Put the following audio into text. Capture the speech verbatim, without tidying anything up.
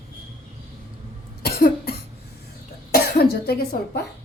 ಜೊತೆಗೆ ಸ್ವಲ್ಪ.